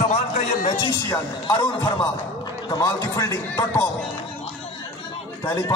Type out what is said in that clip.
का ये मैजिशियन अरुण वर्मा, कमाल की fielding, dot ball. पहली।